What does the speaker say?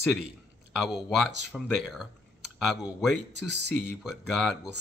City. I will watch from there. I will wait to see what God will